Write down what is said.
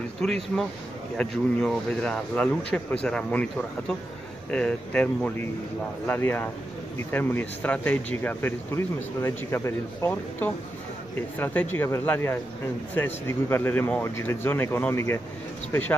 Il turismo, che a giugno vedrà la luce, poi sarà monitorato. Termoli, l'area di Termoli è strategica per il turismo, è strategica per il porto, è strategica per l'area ZES di cui parleremo oggi, le zone economiche speciali.